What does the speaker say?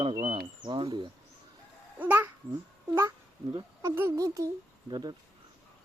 పోండి. దా. దా. గడ్డ.